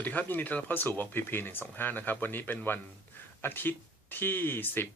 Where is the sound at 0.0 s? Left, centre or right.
Left.